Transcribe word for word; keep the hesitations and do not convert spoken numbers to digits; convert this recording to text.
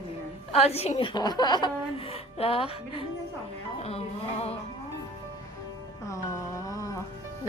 เอาจริงเหรอ เดิน แล้ว ไม่ได้ขึ้นชั้นสองแล้ว อ๋อ อยู่ห้อง อ๋อ